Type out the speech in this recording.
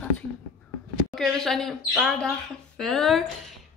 Oké, we zijn nu een paar dagen verder.